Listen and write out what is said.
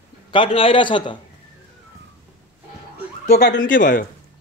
Cartoon आइरहेछ त। त्यो कार्टुन के भयो?